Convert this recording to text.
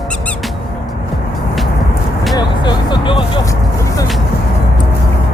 아니야, 여기 있어, 여기 있어. 뛰어가, 뛰어. 여기 있어.